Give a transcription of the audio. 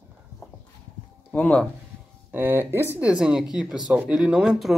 Vamos lá. Esse desenho aqui, pessoal, ele não entrou.